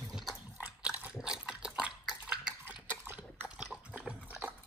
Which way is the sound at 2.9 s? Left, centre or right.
Right.